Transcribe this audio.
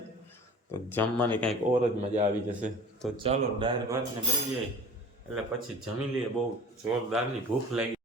તો જમવાની કંઈક ઓર જ મજા આવી જશે. તો ચાલો, દાળ ભાતને બની જાય એટલે પછી જમી લઈએ. બહુ જોરદારની ભૂખ લાગી.